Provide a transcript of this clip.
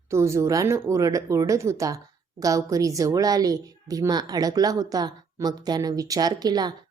तो जोरानं ओरडत होता. गावकरी जवळ आले. भीमा अडकला होता. मग त्यानं विचार केला.